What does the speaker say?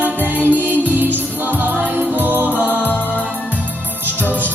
День і ніч благаю Бога, щоб.